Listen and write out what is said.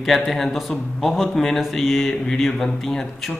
कहते हैं। दोस्तों बहुत मेहनत से ये वीडियो बनती हैं।